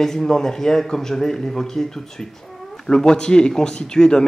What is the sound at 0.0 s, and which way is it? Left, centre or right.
Speech, centre.